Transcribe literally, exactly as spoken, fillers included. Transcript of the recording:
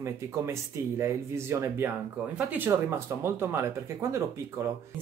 Come stile, il Visione bianco. Infatti ce l'ho rimasto molto male perché quando ero piccolo.